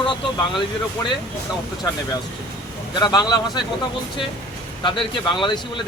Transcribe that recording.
বাঙালিদের ওপরে একটা অত্যাচার নেমে আসছে। যারা বাংলা ভাষায় কথা বলছে তাদেরকে বাংলাদেশি বলে।